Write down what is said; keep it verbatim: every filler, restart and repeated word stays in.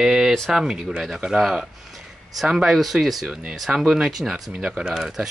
さんミリぐらいだから、さんばい薄いですよね。さんぶんのいちの厚みだから、多